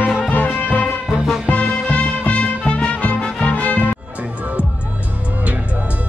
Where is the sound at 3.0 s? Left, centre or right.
Left.